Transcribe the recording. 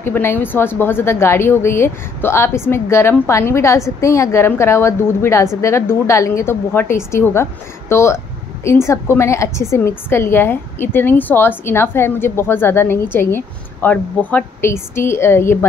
की बनाई हुई सॉस बहुत ज़्यादा गाढ़ी हो गई है, तो आप इसमें गर्म पानी भी डाल सकते हैं या गर्म करा हुआ दूध भी डाल सकते हैं। अगर दूध डालेंगे तो बहुत टेस्टी होगा। तो इन सबको मैंने अच्छे से मिक्स कर लिया है। इतनी सॉस इनफ है, मुझे बहुत ज़्यादा नहीं चाहिए और बहुत टेस्टी ये बन।